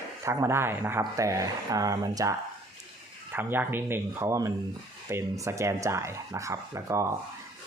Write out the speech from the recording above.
ทักมาได้นะครับ แต่ มันจะ ทำยากนิดนึง เพราะว่ามันเป็นสแกนจ่ายนะครับ แล้วก็